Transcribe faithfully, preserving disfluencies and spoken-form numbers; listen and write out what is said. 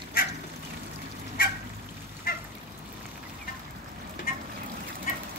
(no speech)